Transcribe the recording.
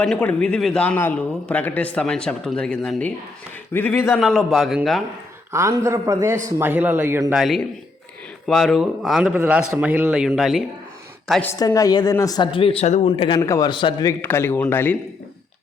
అన్నీ కూడా విధి విధానాలు ప్రకటిస్తామని చెప్పడం జరిగిందండి. విధి విధానాల్లో భాగంగా ఆంధ్రప్రదేశ్ మహిళలు అయి ఉండాలి, వారు ఆంధ్రప్రదేశ్ రాష్ట్ర మహిళలు అయి ఉండాలి. ఖచ్చితంగా ఏదైనా సర్టిఫికేట్ చదువు ఉంటే కనుక వారు సర్టిఫికేట్ కలిగి ఉండాలి.